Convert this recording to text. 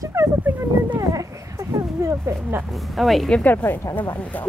You've got something on your neck. I have a little bit of nothing. Oh wait, you've got a ponytail. Never mind, you don't.